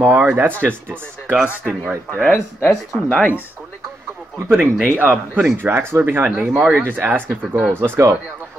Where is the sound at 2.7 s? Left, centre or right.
Centre.